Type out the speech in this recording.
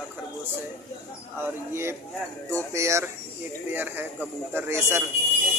खरगोश है। और ये दो पेयर, एक पेयर है कबूतर रेसर।